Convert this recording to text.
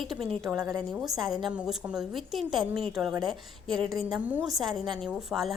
8 minute ಒಳಗಡೆ ನೀವು ಸ್ಯಾರಿನ ಮುಗಿಸ್ಕೊಬೋದು. Within 10 minute ಒಳಗಡೆ 2ರಿಂದ 3 ಸ್ಯಾರಿನ ನೀವು ಫಾಲ್.